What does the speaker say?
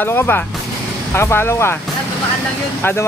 Follow ka ba? Naka-follow ka? Dumaan lang yun. Ah,